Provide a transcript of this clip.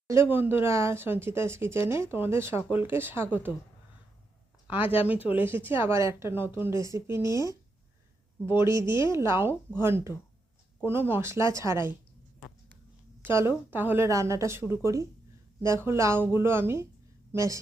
Hello বন্ধুরা, সঞ্চিতাস কিচেনে তোমাদের সকলকে স্বাগত। আজ আমি চলে এসেছি আবার একটা নতুন রেসিপি নিয়ে, বড়ি দিয়ে লাউ ঘন্ট, কোনো মশলা ছাড়াই। চলো তাহলে রান্নাটা শুরু করি। দেখো লাউগুলো আমি